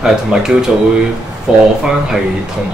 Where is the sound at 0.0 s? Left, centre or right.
Centre.